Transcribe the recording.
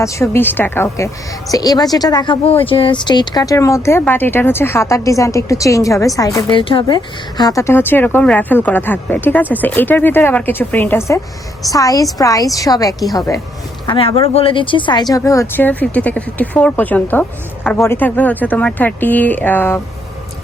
720 টাকা। ওকে, সো এবার যেটা দেখাবো ওই যে স্ট্রেট কাটের মধ্যে, বাট এটার হচ্ছে হাতার ডিজাইনটা একটু চেঞ্জ হবে, সাইডে বেল্ট হবে, হাতাটা হচ্ছে এরকম র্যাফেল করা থাকবে, ঠিক আছে? সো এটার ভিতরে আবার কিছু প্রিন্ট আছে, সাইজ প্রাইস সব একই হবে। আমি আবারও বলে দিচ্ছি, সাইজ হবে হচ্ছে 50 থেকে 54 পর্যন্ত, আর বডি থাকবে হচ্ছে তোমার 30।